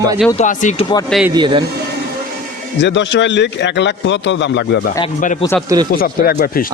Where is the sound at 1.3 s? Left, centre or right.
Centre.